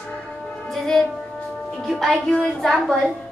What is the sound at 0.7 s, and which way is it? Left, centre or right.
A woman's voice, centre.